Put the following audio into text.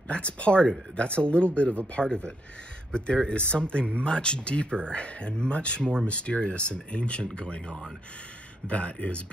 That's part of it. That's a little bit of a part of it. But there is something much deeper and much more mysterious and ancient going on that is